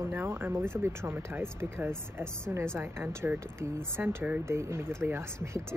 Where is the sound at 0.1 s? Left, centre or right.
Right.